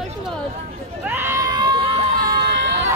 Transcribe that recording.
Come on.